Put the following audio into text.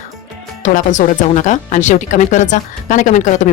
थोडा पण सोडत जाऊ नका आणि शेवटी कमेंट करत जा. का नाही कमेंट करत तुम्ही?